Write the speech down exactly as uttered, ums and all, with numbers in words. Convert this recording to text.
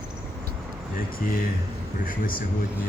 Які прийшли сьогодні.